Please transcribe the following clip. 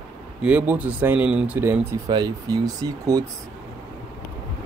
You're able to sign in into the MT5. You see quotes.